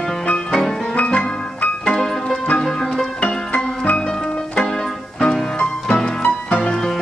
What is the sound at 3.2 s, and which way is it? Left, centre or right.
Music, left.